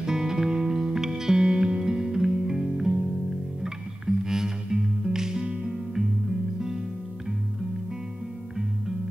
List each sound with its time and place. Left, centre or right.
0.0 s music: centre